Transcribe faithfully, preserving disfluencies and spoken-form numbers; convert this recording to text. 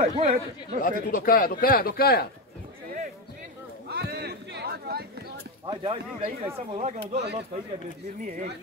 Vrati tu do kraja, do kraja, do kraja. Ajde, ajde, igraj, igraj, samo lagano dole lopta, igraj bre, mirnije, ej.